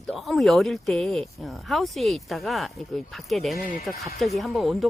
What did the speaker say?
너무 여릴 때 하우스에 있다가 이거 밖에 내놓으니까 갑자기 한번 온도.